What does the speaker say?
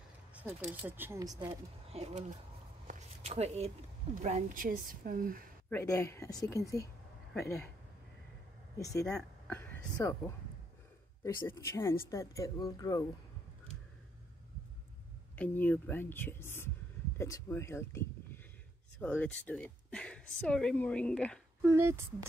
So there's a chance that it will create branches from right there, as you can see, right there. You see that? So there's a chance that it will grow a new branches that's more healthy. So let's do it. Sorry, Moringa. Let's